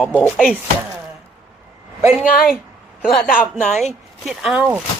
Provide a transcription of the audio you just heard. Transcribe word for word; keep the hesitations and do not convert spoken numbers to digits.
โบไอ้สัส เป็นไง ระดับไหน คิดเอา